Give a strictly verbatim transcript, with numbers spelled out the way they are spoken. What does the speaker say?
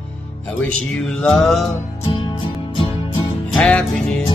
I wish you love, happiness.